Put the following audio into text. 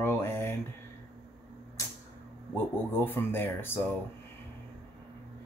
And we'll go from there. So.